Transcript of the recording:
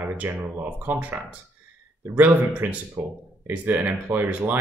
The general law of contract. The relevant principle is that an employer is liable.